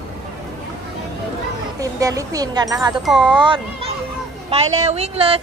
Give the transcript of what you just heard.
ทีม Dairy Queen กันนะคะทุกคน ไปเร็ววิ่งเลย